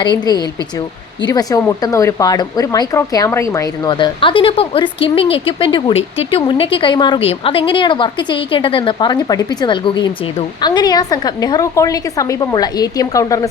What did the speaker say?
നരേന്ദ്രയെ ഏൽപ്പിച്ചു. ഇരുവശവും മുട്ടുന്ന ഒരു പാടും ഒരു മൈക്രോ ക്യാമറയുമായിരുന്നു അത്. അതിനൊപ്പം ഒരു സ്കിമ്മിംഗ് എക്യുപ്മെന്റ് കൂടി ടിറ്റു മുന്നയ്ക്ക് കൈമാറുകയും അതെങ്ങനെയാണ് വർക്ക് ചെയ്യിക്കേണ്ടതെന്ന് പറഞ്ഞ് പഠിപ്പിച്ചു നൽകുകയും ചെയ്തു. അങ്ങനെ ആ സംഘം നെഹ്റു കോളനിക്ക് സമീപമുള്ള ATM കൗണ്ടറിന്